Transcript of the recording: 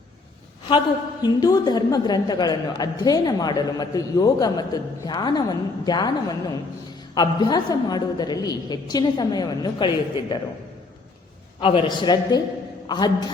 ಹಾಗೂ ಹಿಂದೂ ಧರ್ಮ ಗ್ರಂಥಗಳನ್ನು ಅಧ್ಯಯನ ಮಾಡಲು ಮತ್ತು ಯೋಗ ಮತ್ತು ಧ್ಯಾನವನ್ನು ಅಭ್ಯಾಸ ಮಾಡುವುದರಲ್ಲಿ ಹೆಚ್ಚಿನ ಸಮಯವನ್ನು ಕಳೆಯುತ್ತಿದ್ದರು. ಅವರ ಶ್ರದ್ಧೆ.